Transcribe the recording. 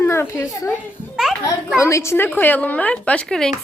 Ne yapıyorsun? Onu içine koyalım, ver. Başka renk.